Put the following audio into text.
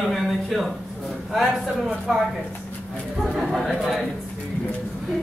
Man, they kill. I have some in my pockets. I got some in my pockets too, you guys.